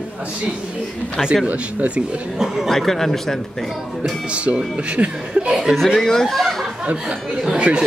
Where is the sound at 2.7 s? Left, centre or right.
Centre.